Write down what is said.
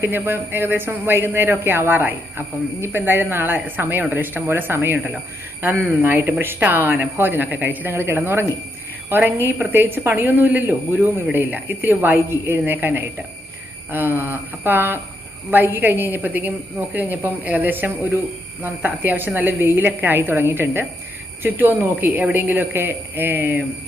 കഴിഞ്ഞപ്പം ഏകദേശം വൈകുന്നേരമൊക്കെ ആവാറായി. അപ്പം ഇനിയിപ്പോൾ എന്തായാലും നാളെ സമയമുണ്ടല്ലോ, ഇഷ്ടംപോലെ സമയമുണ്ടല്ലോ. നന്നായിട്ട് മൃഷ്ടാന ഭോജനമൊക്കെ കഴിച്ച് ഞങ്ങൾ കിടന്നുറങ്ങി. പ്രത്യേകിച്ച് പണിയൊന്നുമില്ലല്ലോ, ഗുരുവും ഇവിടെ ഇല്ല. ഇത്തിരി വൈകി എഴുന്നേക്കാനായിട്ട്. അപ്പോൾ വൈകി കഴിഞ്ഞപ്പോഴത്തേക്കും നോക്കി കഴിഞ്ഞപ്പം ഏകദേശം ഒരു അത്യാവശ്യം നല്ല വെയിലൊക്കെ ആയി തുടങ്ങിയിട്ടുണ്ട്. ചുറ്റും നോക്കി എവിടെയെങ്കിലുമൊക്കെ.